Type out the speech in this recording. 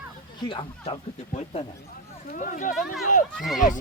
킥 안, 그때 뭐 했다냐?